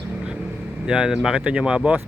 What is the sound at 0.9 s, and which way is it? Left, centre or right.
Speech, centre.